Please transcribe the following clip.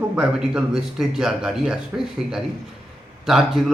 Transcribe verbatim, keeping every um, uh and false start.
এবং বায়োমেডিক্যাল ওয়েস্টের যা গাড়ি আসবে, সেই গাড়ি তার যেগুলো।